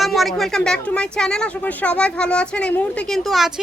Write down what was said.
আসসালামু আলাইকুম, welcome back to my channel. আশা করি সবাই ভালো আছেন। এই মুহূর্তে কিন্তু আছি।